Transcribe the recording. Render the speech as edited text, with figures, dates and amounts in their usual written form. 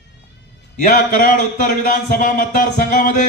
या कराड उत्तर विधानसभा मतदारसंघामध्ये.